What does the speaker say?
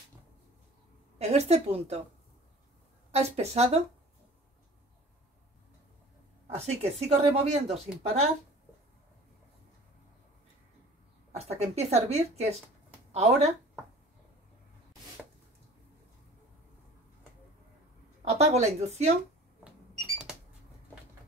En este punto ha espesado, así que sigo removiendo sin parar hasta que empiece a hervir, que es ahora. Apago la inducción.